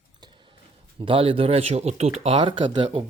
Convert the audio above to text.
Далі, до речі, отут арка, де